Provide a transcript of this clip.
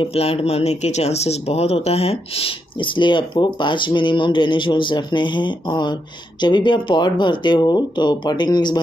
Plant मरने के chances बहुत होता है। इसलिए आपको 5 minimum drainage holes रखने हैं। और जब भी आप पॉट भरते हो तो पॉटिंग मिक्स।